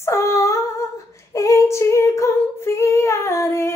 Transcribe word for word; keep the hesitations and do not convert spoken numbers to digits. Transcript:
Só em ti confiarei.